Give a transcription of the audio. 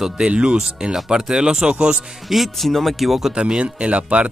De luz en la parte de los ojos y, si no me equivoco, también en la parte